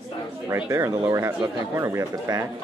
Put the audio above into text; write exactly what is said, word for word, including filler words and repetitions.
Right there in the lower left-hand corner, we have the back.